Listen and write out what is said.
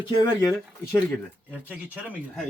Erkeğe ver geri. İçeri girdi. Erkek içeri mi girdi? He.